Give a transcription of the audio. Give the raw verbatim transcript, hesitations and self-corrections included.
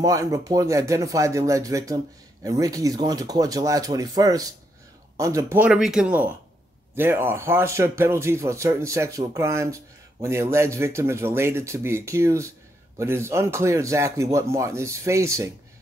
Martin reportedly identified the alleged victim, and Ricky is going to court July twenty-first. Under Puerto Rican law, there are harsher penalties for certain sexual crimes when the alleged victim is related to be accused, but it is unclear exactly what Martin is facing.